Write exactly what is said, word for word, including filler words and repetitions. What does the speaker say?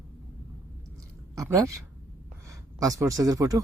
আপনার পাসপোর্ট সাইজের ফটো।